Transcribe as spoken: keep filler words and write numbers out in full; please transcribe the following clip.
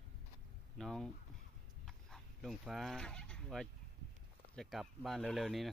น้อง ลุงฟ้าว่า จะกลับบ้านเร็วๆนี้นะ